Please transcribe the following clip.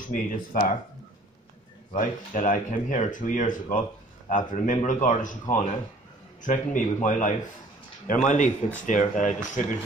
Me this far, right, that I came here 2 years ago after a member of Garda Síochána threatened me with my life. There are my leaflets there that I distributed.